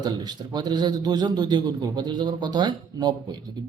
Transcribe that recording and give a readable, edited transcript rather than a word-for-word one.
45। তাহলে 45 যেহেতু দুইজন, দুই দিয়ে গুণ করবো, 45 যখন কত হয়? 90। যদি